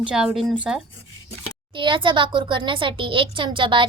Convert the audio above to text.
तुमच्या आवडीनुसार. तिळाचा बाकूर करण्यासाठी 1 चमचा बारीक.